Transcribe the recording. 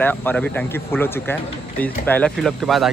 और अभी टंकी फुल हो चुका है, तो इस पहला फिलअप के बाद।